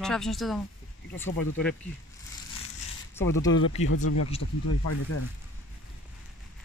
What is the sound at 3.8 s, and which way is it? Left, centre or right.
Speech, left.